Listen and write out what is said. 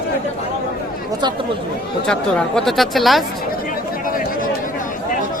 75 বলছি। 75। আর কত চাচ্ছে লাস্ট?